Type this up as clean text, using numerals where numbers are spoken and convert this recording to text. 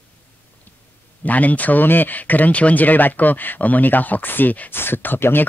나는 처음에 그런 편지를 받고 어머니가 혹시 수토병에